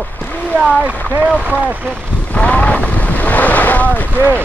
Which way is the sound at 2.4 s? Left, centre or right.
Centre.